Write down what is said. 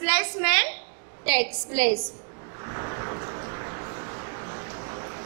Displacement takes place.